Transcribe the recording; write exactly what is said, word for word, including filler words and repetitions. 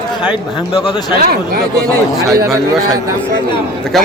ষাট ভাঙবে কত, ষাট পর্যন্ত কত? ষাট ভাঙিবা ষাট। তা কেমন?